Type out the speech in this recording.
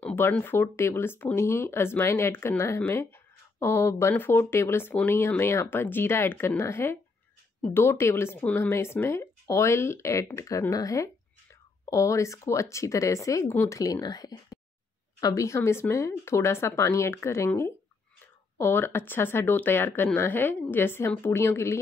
1/4 table spoon ही अजवाइन add करना है हमें और 1/4 टेबल स्पून ही हमें यहाँ पर जीरा ऐड करना है। 2 टेबल स्पून हमें इसमें ऑयल ऐड करना है और इसको अच्छी तरह से गूंथ लेना है। अभी हम इसमें थोड़ा सा पानी ऐड करेंगे और अच्छा सा डो तैयार करना है, जैसे हम पूड़ियों के लिए।